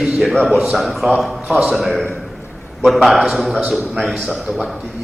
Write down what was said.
เขียนว่าบทสังเคราะห์ข้อเสนอ บทบาทกระทรวงสาธารณสุขในศตวรรษที่